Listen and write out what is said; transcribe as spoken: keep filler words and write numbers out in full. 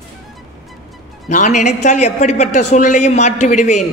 நான் நினைத்தால் எப்படிப்பட்ட சூழலையும் மாற்றி விடுவேன்.